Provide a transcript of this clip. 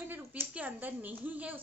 Rupees के अंदर नहीं है।